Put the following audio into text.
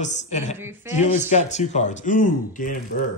Andrew Fish. You always got two cards. Ooh, Gannon Buhr.